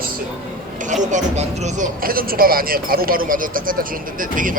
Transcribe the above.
맛있어요. 바로바로 만들어서 회전초밥 아니에요. 바로바로 만들어서 딱딱딱 주는 데인데 되게.